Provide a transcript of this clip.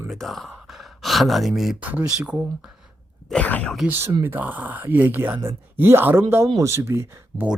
하나님이 부르시고 내가 여기 있습니다 얘기하는 이 아름다운 모습이.